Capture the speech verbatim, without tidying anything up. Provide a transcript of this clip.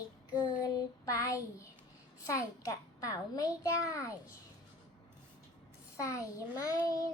เกินไป ใส่กระเป๋าไม่ได้ ใส่ไม่